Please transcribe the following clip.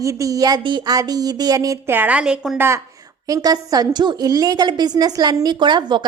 ఇది అది అది ఇది అని తేడా లేకుండా ఇంకా సంజు ఇల్లీగల్ బిజినెస్లన్నీ కూడా ఒక